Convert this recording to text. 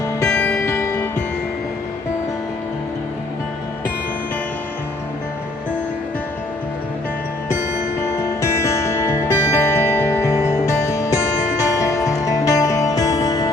(no speech)